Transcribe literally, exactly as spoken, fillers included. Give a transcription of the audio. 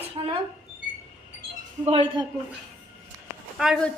ছানা ঘরে থাকুক। আর হচ্ছে।